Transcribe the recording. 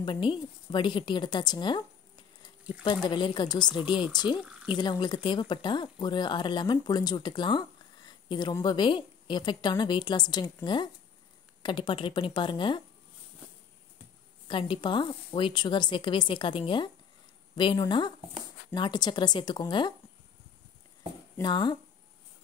பண்ணி வடிகட்டி எடுத்தாச்சுங்க. இப்போ இந்த வெள்ளரிக்காய் ஜூஸ் ரெடி ஆயிடுச்சு. இதில் உங்களுக்கு தேவைப்பட்டால் ஒரு அரை லெமன் புழிஞ்சு விட்டுக்கலாம். இது ரொம்பவே எஃபெக்டான வெயிட் லாஸ் ட்ரிங்க்குங்க. கண்டிப்பாக ட்ரை பண்ணி பாருங்கள். கண்டிப்பாக ஒயிட் சுகர் சேர்க்கவே சேர்க்காதீங்க. வேணும்னா நாட்டு சக்கரை சேர்த்துக்கோங்க. நான்